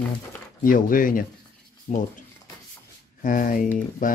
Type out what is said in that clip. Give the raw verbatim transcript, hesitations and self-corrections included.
Nhiều ghê nhỉ. Một, hai, ba.